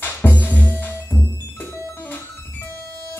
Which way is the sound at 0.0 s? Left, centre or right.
Left.